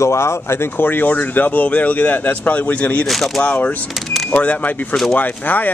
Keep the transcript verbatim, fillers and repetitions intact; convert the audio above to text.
Go out. I think Cordy ordered a double over there. Look at that. That's probably what he's gonna eat in a couple hours. Or that might be for the wife. Hi,